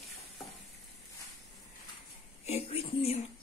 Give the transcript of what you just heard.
Egg with milk.